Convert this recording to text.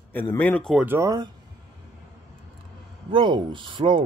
And the main accords are rose, floral,